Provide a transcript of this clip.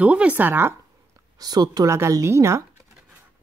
Dove sarà? Sotto la gallina?